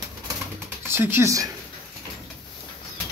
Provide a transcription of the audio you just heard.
8.